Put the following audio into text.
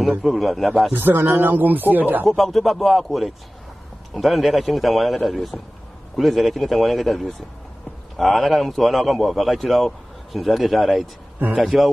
No problem, hazvina basa. Ndisaka nanangomusiya. Ko pakuto baba wako, right, ndana ndakachengeta mwana, akaita zvese, kulezi akachengeta mwana, akaita zvese, haana kana musi wana wakambovavhakachirawo zvinhu zvake zvaright tachiva.